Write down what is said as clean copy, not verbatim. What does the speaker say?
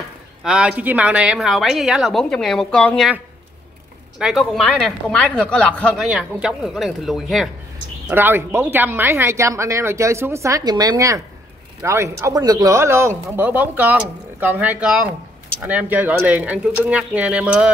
À, chi chi màu này em Hào bán với giá là 400.000 một con nha. Đây có con máy nè, con máy ngực có lọt hơn cả nhà, con trống ngực có đèn thùi lùi ha. Rồi 400 máy 200, anh em nào chơi xuống sát giùm em nha. Rồi ốc bên ngực lửa luôn, hôm bữa 4 con, còn 2 con. Anh em chơi gọi liền, ăn chuối cứng ngắc nha anh em ơi.